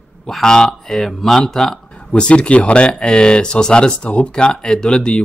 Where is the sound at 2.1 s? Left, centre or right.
Centre.